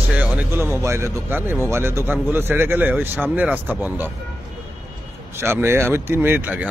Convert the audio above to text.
অনেকগুলো মোবাইলের দোকান, এই মোবাইলের দোকানগুলো ছেড়ে গেলে ওই সামনে রাস্তা বন্ধ। সামনে আমি 3 মিনিট লাগে।